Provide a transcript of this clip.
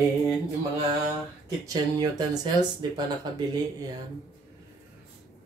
Yung mga kitchen utensils, di pa nakabili. Ayan.